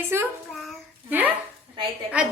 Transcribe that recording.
શું હે? રાઈતે.